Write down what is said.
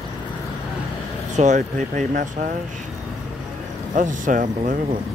Soi PP massage. This is so unbelievable.